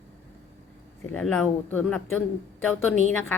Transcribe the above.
เสร็จแล้วเราสำหรับเจ้าต้นนี้นะคะ